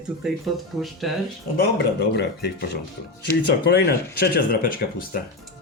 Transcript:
Tutaj podpuszczasz. No dobra, dobra, okej, w porządku. Czyli co, kolejna, trzecia zdrapeczka pusta.